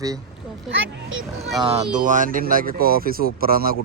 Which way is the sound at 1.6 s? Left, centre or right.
Right.